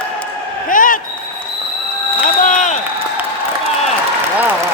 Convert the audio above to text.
Hit! Tama! Tama! Wow.